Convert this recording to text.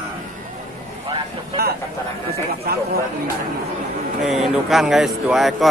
Nih indukan guys, 2 ekor.